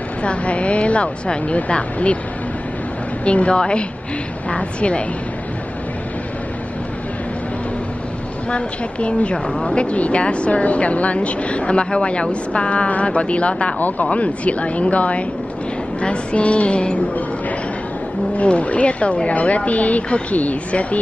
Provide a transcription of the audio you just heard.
就喺樓上要搭 lift，應該第一次嚟。啱 check in 咗，跟住而家 serve 緊 lunch，同埋佢話有 spa 嗰啲咯，但係我趕唔切啦，應該。睇下先。哦，呢一度有一啲 cookies，一啲。